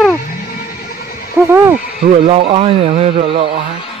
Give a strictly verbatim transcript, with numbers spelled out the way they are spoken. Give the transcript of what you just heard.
រួចឡោអស់នេះ រួចឡោអស់ហើយ។